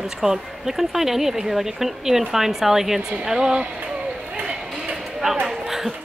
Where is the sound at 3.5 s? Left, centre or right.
Right.